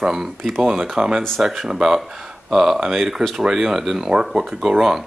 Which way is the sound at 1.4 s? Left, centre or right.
Centre.